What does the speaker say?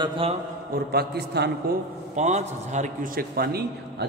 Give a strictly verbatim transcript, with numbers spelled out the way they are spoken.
था और पाकिस्तान को पाँच हजार क्यूसेक पानी।